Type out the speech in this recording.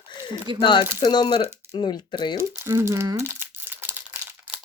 Таких Так, це номер 03. Угу.